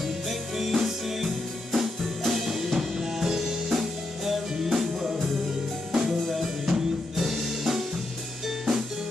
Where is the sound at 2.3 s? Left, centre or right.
Centre.